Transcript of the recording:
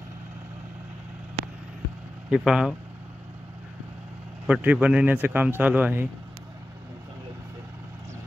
हे पहा, पटरी बनवण्याचं काम चालू आहे.